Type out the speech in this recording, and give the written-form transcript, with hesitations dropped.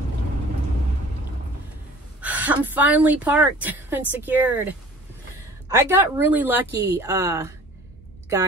I'm finally parked and secured. I got really lucky, guys.